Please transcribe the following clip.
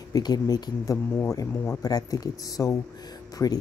begin making them more and more. But I think it's so pretty.